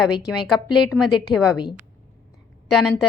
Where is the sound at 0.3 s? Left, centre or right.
Centre.